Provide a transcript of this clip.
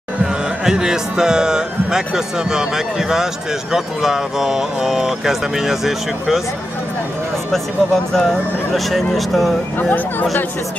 Egyrészt megköszönve a meghívást és gratulálva a kezdeményezésükhöz. Спасибо вам за приглашение, что мы можем здесь.